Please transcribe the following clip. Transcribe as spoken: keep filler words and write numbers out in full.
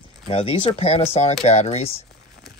Now these are Panasonic batteries.